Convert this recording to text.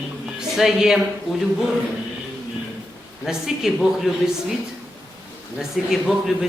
Все є у любові. Настільки Бог любить світ, настільки Бог любить.